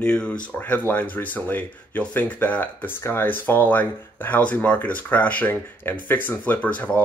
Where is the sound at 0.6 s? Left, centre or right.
Left.